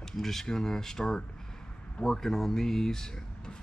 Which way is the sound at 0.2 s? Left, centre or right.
Centre.